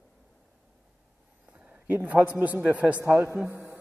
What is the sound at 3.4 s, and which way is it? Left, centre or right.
Mantra, centre.